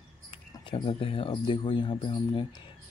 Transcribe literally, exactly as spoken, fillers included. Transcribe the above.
क्या करते हैं, अब देखो यहाँ पे हमने।